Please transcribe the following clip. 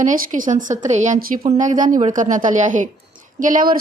गणेश किसन सत्रे यांची पुन्हा एकदा निवड करण्यात आली आहे. गेल्या वर्षी.